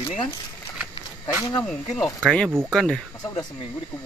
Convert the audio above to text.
Ini kan kayaknya nggak mungkin loh. Kayaknya bukan deh. Masa udah seminggu dikubur.